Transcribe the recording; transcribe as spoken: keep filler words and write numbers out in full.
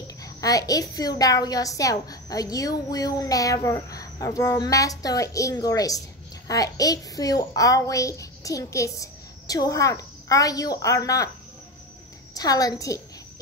Uh, if you doubt yourself, uh, you will never uh, master English. Uh, if you always think it's too hard or you are not talented.